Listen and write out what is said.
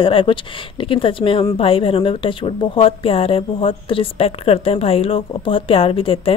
लग रहा है कुछ, लेकिन सच में हम भाई बहनों में टचवुड बहुत प्यार है, बहुत रिस्पेक्ट करते हैं भाई लोग और बहुत प्यार भी देते हैं।